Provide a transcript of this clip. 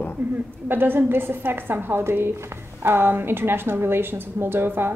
Mm-hmm. But doesn't this affect somehow the international relations of Moldova?